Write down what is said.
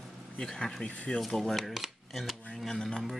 You can actually feel the letters in the ring and the numbers.